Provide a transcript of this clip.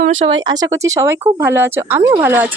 তোমরা সবাই? আশা করছি সবাই খুব ভালো আছো, আমিও ভালো আছি।